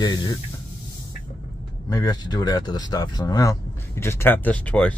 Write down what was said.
Engage it. Maybe I should do it after the stop sign. Well, you just tap this twice.